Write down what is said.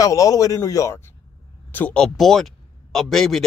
Travel all the way to New York to abort a baby.